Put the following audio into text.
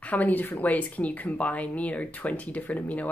How many different ways can you combine, you know, 20 different amino